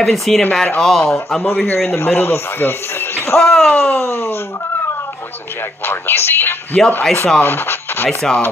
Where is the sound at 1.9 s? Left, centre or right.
Left.